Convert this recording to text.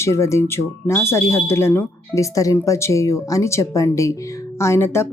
ఆశీర్వదించు, నా సరిహద్దులను విస్తరింపచేయు అని చెప్పండి. ఆయన.